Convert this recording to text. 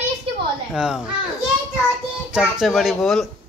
इसकी बॉल है। हाँ, सबसे बड़ी बॉल।